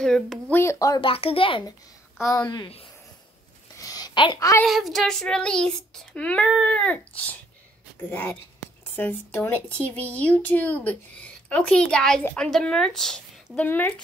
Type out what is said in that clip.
We are back again. And I have just released merch. Look at that. It says Donut TV YouTube. Okay, guys, and the merch.